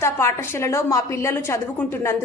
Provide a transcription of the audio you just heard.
పాఠశాలలో మా పిల్లలు చదువుకుంటున్నందుకు.